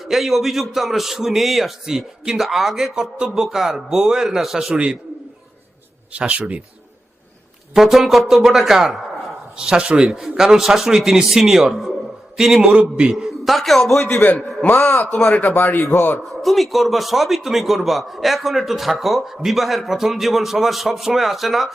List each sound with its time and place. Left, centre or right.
0.0 s a man's voice: centre
6.1 s speech: right
7.7 s a man's voice: centre
9.6 s a man's voice: centre
12.6 s a man's voice: centre
14.7 s speech: left
16.4 s a man's voice: centre